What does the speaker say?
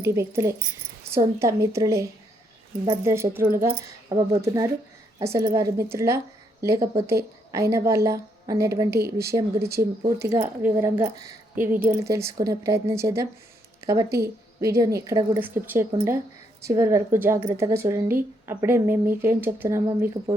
వ్యక్తులే సొంత మిత్రులే బద్ధ శత్రువులుగా అవ్వబోతున్నారు. అసలు వారు మిత్రులా లేకపోతే అయిన వాళ్ళ అనేటువంటి విషయం గురించి పూర్తిగా వివరంగా ఈ వీడియోలో తెలుసుకునే ప్రయత్నం చేద్దాం. కాబట్టి వీడియోని ఎక్కడ కూడా స్కిప్ చేయకుండా చివరి వరకు జాగ్రత్తగా చూడండి. అప్పుడే మేము మీకేం చెప్తున్నామో మీకు.